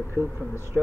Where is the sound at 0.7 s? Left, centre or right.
Centre.